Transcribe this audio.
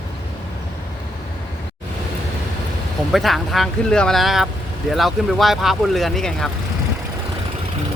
ผมไปถางทางขึ้นเรือมาแล้วนะครับ เดี๋ยวเราขึ้นไปไหว้พระบนเรือนี้กันครับ